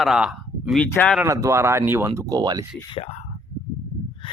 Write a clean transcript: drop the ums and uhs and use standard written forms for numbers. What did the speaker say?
విచారణ ద్వారా నీవు అందుకోవాలి శిష్య.